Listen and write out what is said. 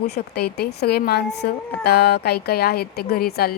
बघू शकता इथे सगळे माणसं आता काही काही आहेत ते घरी चालले.